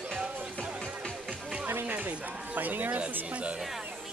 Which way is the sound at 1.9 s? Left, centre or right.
Right.